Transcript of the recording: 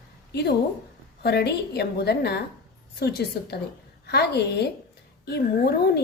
ಇದು ಹೊರಡಿ ಎಂಬುದನ್ನು ಸೂಚಿಸುತ್ತದೆ. ಹಾಗೆಯೇ ಈ ಮೂರೂ.